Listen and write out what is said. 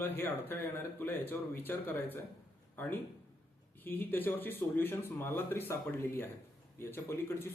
हे अडथळे येणार आहेत, तुला याच्यावर विचार करायचा आहे आणि ही ही त्याच्यावरची सोल्युशन्स मला तरी सापडलेली आहेत. याच्या पलीकडची.